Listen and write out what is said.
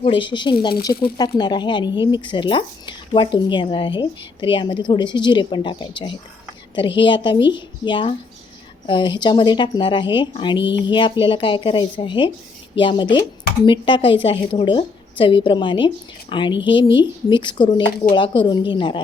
थोडेसे शेंगदाण्याचे कूट टाकणार आहे आणि हे मिक्सरला वाटून घेणार आहे. तर यामध्ये थोडेसे जिरे पण टाकायचे आहेत. तर हे आता मी या ह्याच्यामध्ये टाकणार आहे आणि हे आपल्याला काय करायचं आहे, यामध्ये मीठ टाकायचं आहे थोडं चवीप्रमाणे आणि हे मी मिक्स करून एक गोळा करून घेणार आहे.